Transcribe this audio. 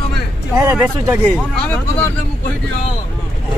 ଏ ବେସୁଛ ଯେ। ଆମେ କବାଟ ଦେମୁ, କହିଦିଅ।